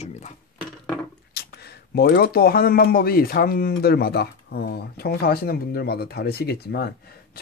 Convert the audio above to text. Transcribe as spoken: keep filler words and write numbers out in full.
줍니다. 뭐 이것도 하는 방법이 사람들마다 어, 청소하시는 분들마다 다르시겠지만.